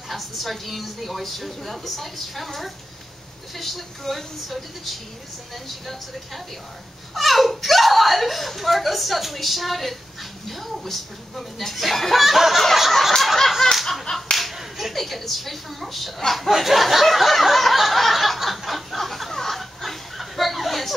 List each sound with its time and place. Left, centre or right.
0.1 s speech: centre
13.2 s snicker: centre
14.1 s a sound: left
14.5 s finger snapping: centre
14.9 s speech: centre
16.3 s snicker: centre
19.5 s chuckle: centre